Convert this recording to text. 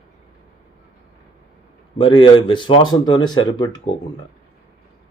మరి విశ్వాసంతోనే సరిపెట్టుకోకుండా.